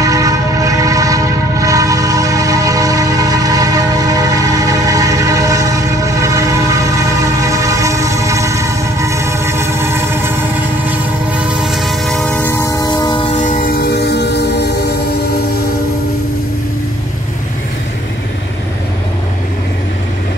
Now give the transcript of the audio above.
(no speech)